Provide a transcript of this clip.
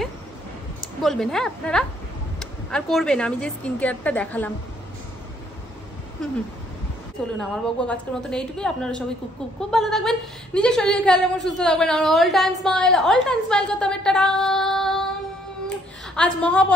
বলবেন হ্যাঁ আপনারা, আর করবেন আমি যে স্কিন কেয়ারটা দেখালাম। চলুন আমার বকবক আজকের মতন এইটুকুই। আপনারা সবাই খুব খুব খুব ভালো থাকবেন, নিজের শরীরে খেয়াল রাখবেন, সুস্থ থাকবেন, আর all time smile, all time smile করতে হবে। টাটা। আজ মহা।